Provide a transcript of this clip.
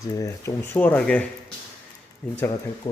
이제 조금 수월하게 임차가 될.